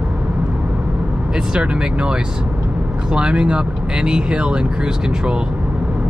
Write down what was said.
It's starting to make noise. Climbing up any hill in cruise control.